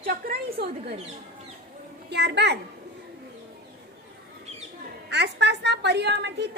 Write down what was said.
ચક્રની શોધ કરી. ત્યારબાદ આસપાસના પર્યાવરણમાંથી.